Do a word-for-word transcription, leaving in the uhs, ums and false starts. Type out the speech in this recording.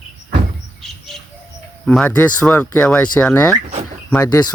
માધેશ્વર કહેવાય છે અને માધેશ્વર.